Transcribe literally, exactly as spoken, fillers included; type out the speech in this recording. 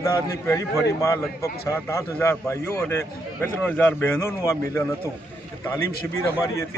અમદાવાદની પેરીફરીમાં લગભગ સાત આઠ હજાર ભાઈઓ અને બે ત્રણ હજાર બહેનોનું આ મિલન હતું. તાલીમ શિબિર અમારી હતી.